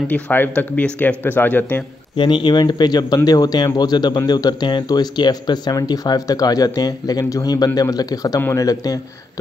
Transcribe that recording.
75 तक भी इसके FPS आ जाते हैं। यानी इवेंट पे जब बंदे होते हैं, बहुत ज़्यादा बंदे उतरते हैं, तो इसके FPS 75 तक आ जाते हैं, लेकिन जो ही बंदे मतलब कि ख़त्म होने लगते हैं तो।